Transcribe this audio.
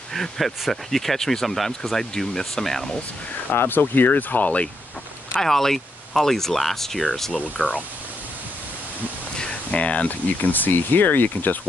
That's you catch me sometimes because I do miss some animals. So here is Holly. Hi, Holly. Holly's last year's little girl. And you can see here, you can just